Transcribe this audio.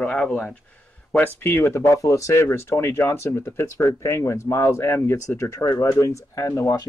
Avalanche. Wes P. with the Buffalo Sabres. Tony Johnson with the Pittsburgh Penguins. Miles M. gets the Detroit Red Wings and the Washington